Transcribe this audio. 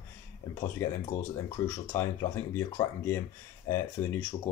and possibly get them goals at them crucial times. But I think it'll be a cracking game for the neutral.